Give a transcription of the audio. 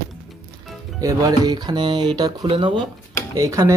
এবার এখানে এটা খুলে নেবো। এইখানে।